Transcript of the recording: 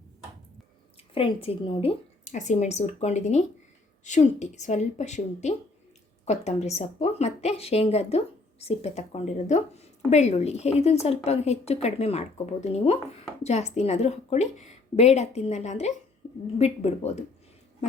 Friends, ಈಗ ನೋಡಿ, ಹಸಿಮೆಣಸು ಹುರ್ಕೊಂಡಿದ್ದೀನಿ, ಶುಂಠಿ, ಸ್ವಲ್ಪ ಶುಂಠಿ, ಕೊತ್ತಂಬರಿ ಸೊಪ್ಪು ಮತ್ತು ಶೇಂಗಾದ್ದು ಸಿಪ್ಪೆ ತಕ್ಕೊಂಡಿರೋದು, ಬೆಳ್ಳುಳ್ಳಿ. ಇದನ್ನು ಸ್ವಲ್ಪ ಹೆಚ್ಚು ಕಡಿಮೆ ಮಾಡ್ಕೋಬೋದು ನೀವು. ಜಾಸ್ತಿನಾದರೂ ಹಾಕ್ಕೊಳ್ಳಿ, ಬೇಡ ತಿನ್ನಲ್ಲ ಅಂದರೆ ಬಿಟ್ಬಿಡ್ಬೋದು.